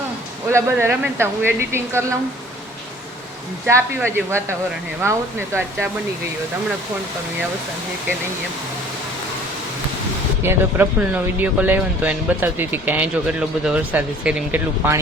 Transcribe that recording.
ઓલા બધા રમે ને ત્યાં હું એડિટિંગ કરી લઉં. ચા પીવા જેવું વાતાવરણ હે. વાં હોત ને તો આજ ચા બની ગઈ હોત. હમણાં ફોન કરું, અહીંયા વરસાદ છે કે નહીં એમ. ત્યાં તો પ્રફુલ્લનો વિડીયો કોલ આવ્યો ને તો એને બતાવતી હતી કે અહીં જો કેટલો બધો વરસાદ છે, શેરીમાં કેટલું પાણી.